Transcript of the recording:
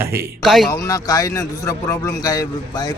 आहे. काय? भावना काय नाही, दुसरा प्रॉब्लेम काय बायको.